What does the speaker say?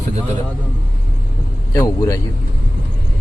જતો રહ્યો. કેમ ઊભું રાખ્યું?